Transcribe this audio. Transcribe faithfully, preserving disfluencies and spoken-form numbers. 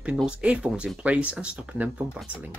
Keeping those earphones in place and stopping them from rattling.